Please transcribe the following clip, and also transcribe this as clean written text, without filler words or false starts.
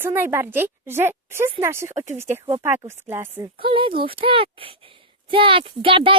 Co najbardziej, że przez naszych oczywiście chłopaków z klasy. Kolegów, tak. Tak, gadaj.